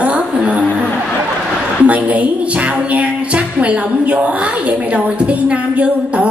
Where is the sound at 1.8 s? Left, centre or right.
Right.